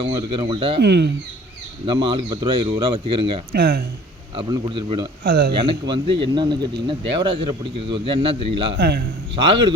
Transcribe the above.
இருக்கிறவங்கள்ட்ட நம்ம ஆளுக்கு 10 ரூபா 20 ரூபா வச்சுக்கிறோங்க அப்படின்னு கொடுத்துட்டு போயிடுவேன். எனக்கு வந்து என்னன்னு கேட்டிங்கன்னா, தேவராஜரை பிடிக்கிறது வந்து என்ன தெரியுங்களா? சாகிறது.